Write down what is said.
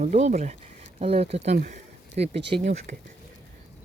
Добре, але ото там дві печенюшки.